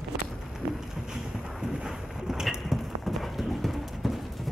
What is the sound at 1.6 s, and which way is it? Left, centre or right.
Clip-clop, centre.